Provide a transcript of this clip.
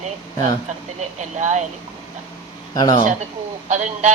കർക്കിടകത്തില് എല്ലാ ഇലയും കൂട്ടാം. ആണോ? പക്ഷെ അത്.